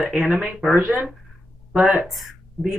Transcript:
anime version, but the